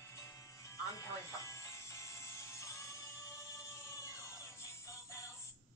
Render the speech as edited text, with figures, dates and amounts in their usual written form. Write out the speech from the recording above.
I'm Kelly.